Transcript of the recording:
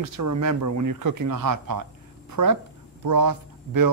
To remember when you're cooking a hot pot: prep, broth, build.